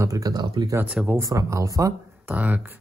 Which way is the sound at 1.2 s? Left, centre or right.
Right.